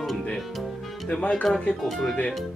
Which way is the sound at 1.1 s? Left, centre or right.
Left.